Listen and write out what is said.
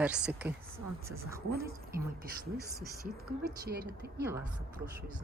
Персики. Сонце заходить, і ми пішли з сусідкою вечеряти. І вас запрошую.